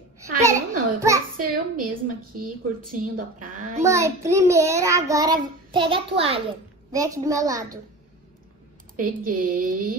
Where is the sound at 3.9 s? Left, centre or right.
Centre.